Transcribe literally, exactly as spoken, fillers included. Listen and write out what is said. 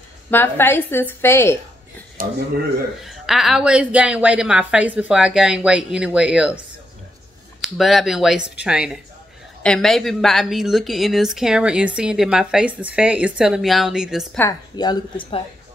My face is fat. I've never heard that. I always gain weight in my face before I gain weight anywhere else. But I've been waist training. And maybe by me looking in this camera and seeing that my face is fat is telling me I don't need this pie. Y'all look at this pie.